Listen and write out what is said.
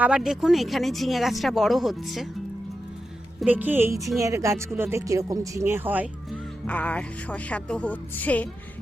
আবার দেখুন এখানে ঝিঙে গাছটা বড় হচ্ছে, দেখি এই ঝিঙের গাছগুলোতে কীরকম ঝিঙে হয়। আর শশা তো হচ্ছে।